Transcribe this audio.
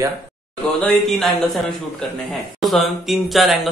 तो ये तीन एंगल से हमें शूट करने हैं। तो हम 3-4 एंगल।